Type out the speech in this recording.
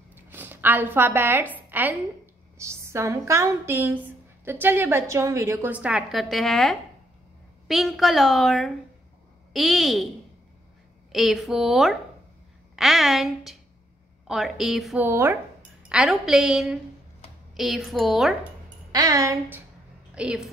Alphabets and some countings. तो चलिए बच्चों, हम वीडियो को स्टार्ट करते हैं। Pink colour, A, A for ant और A for aeroplane, A for ant, A.